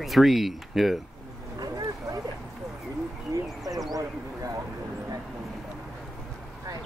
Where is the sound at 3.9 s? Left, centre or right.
Right.